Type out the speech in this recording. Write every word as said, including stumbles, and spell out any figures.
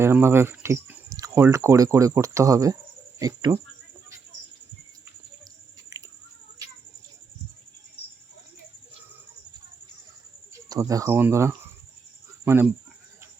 এরমভাবে ঠিক হোল্ড করে করে করতে হবে একটু। তো দেখো বন্ধুরা, মানে।